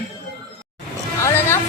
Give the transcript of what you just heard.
அவ்வளோதான்.